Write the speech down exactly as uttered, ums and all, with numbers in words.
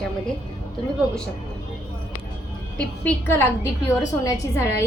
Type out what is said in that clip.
त्यामध्ये तुम्ही बघू शकता, टिपिकल अगदी प्युअर सोन्याची झळाळी.